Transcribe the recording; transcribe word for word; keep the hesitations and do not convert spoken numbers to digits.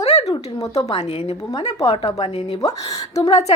করে রুটির মতো বানিয়ে নেব, মানে পরোটা বানিয়ে নেব। তোমরা।